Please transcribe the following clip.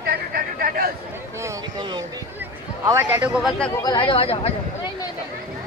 चलो अब tattoo Google से गूगल, आ जाओ आ जाओ आ जाओ।